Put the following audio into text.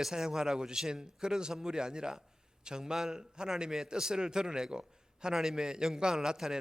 사용하라고 주신 그런 선물이 아니라 정말 하나님의 뜻을 드러내고 하나님의 영광을 나타내는.